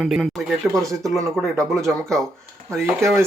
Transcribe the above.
మీకు ఎట్టి పరిస్థితుల్లోనూ కూడా ఈ డబ్బులు జమ కావు. మరి ఈకేవైసీ.